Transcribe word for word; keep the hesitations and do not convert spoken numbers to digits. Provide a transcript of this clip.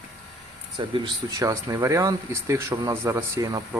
Це більш сучасний варіант із тих, що в нас зараз є на продажу.